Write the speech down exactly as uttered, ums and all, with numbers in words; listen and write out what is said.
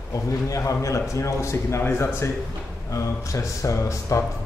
Ovlivňuje hlavně leptinovou signalizaci přes STAT.